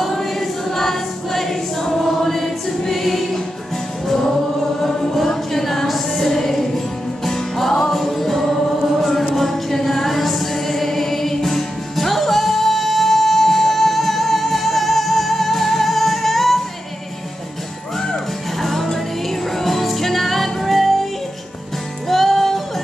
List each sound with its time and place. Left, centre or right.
0.0 s choir: centre
4.8 s choir: centre
7.2 s music: centre
18.6 s music: centre